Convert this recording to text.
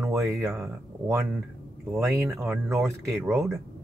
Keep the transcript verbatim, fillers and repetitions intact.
Way, uh, one lane on Northgate Road.